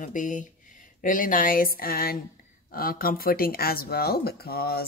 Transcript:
Be really nice and comforting as well, because